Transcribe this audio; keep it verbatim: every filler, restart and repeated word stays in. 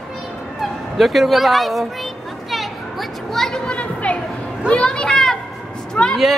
Yo quiero un helado. Ice cream. Okay, what, what do you want to favorite? We only have strawberry.